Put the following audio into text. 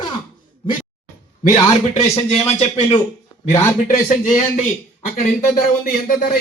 మీరు ఆర్బిట్రేషన్ చేయమని చెప్పిండ్రు. మీరు ఆర్బిట్రేషన్ చేయండి, అక్కడ ఎంత ధర ఉంది, ఎంత ధర.